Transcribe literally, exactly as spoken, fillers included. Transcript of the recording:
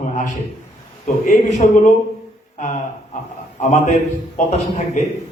আসে। তো এই বিষয়গুলো আমাদের প্রত্যাশা থাকবে।